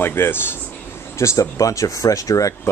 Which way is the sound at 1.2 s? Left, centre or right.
Left.